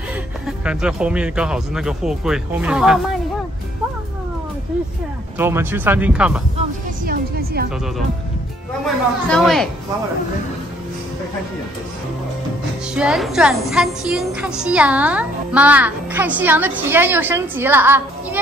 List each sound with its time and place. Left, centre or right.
0.5 s a woman's voice: centre
5.4 s speech: centre
7.1 s a woman's voice: right
8.8 s a woman's voice: centre
12.9 s a woman's voice: centre